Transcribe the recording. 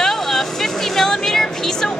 A 50 millimeter piece of